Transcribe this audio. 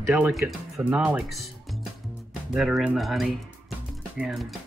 Delicate phenolics that are in the honey, and